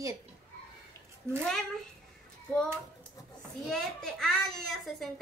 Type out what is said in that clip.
7. 9 por 7. Ah, ya, 60.